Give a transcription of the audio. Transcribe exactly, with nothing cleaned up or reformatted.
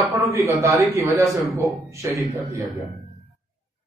अपनों की गद्दारी की वजह से उनको शहीद कर दिया गया।